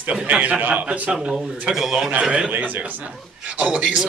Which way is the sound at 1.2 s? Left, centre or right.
Centre.